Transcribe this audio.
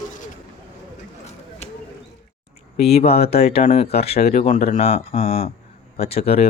അപ്പോൾ ഈ ഭാഗത്തായിട്ടാണ് കർഷകർ കൊണ്ടുവരുന്ന പച്ചക്കറി.